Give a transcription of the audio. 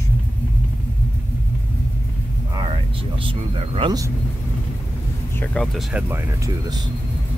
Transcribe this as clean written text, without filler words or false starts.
All right, see how smooth that runs? Check out this headliner too. This.